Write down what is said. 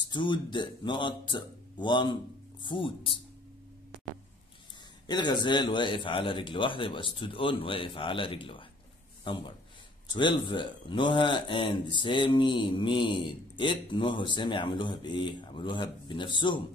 Stood نقط one foot. الغزال واقف على رجل واحدة، يبقى stood on، واقف على رجل واحدة. Number 12، نهى and سامي made it. نهى وسامي عملوها بإيه؟ عملوها بنفسهم.